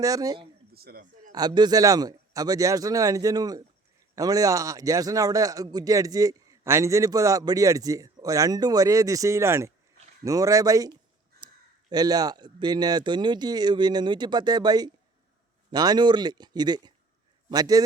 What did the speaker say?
പറഞ്ഞ് അബ്ദുസലാം. അപ്പോൾ ജ്യേഷ്ഠനും അനുജനും നമ്മൾ ജ്യേഷ്ഠൻ അവിടെ കുറ്റി അടിച്ച്, അനുജനിപ്പോൾ ഇവിടെ അടിച്ച്, രണ്ടും ഒരേ ദിശയിലാണ്. 100 ബൈ അല്ല പിന്നെ 90 പിന്നെ 110 ബൈ 400-ൽ ഇത് മറ്റേത്.